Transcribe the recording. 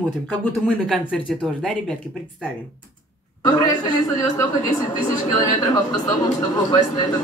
Как будто мы на концерте тоже, да, ребятки, представим. Мы проехали из Владивостока 10 тысяч километров автостопом, чтобы попасть на этот